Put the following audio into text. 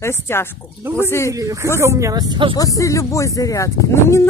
Растяжку. Ну, вы видели, какая у меня растяжка. После любой зарядки. Ну не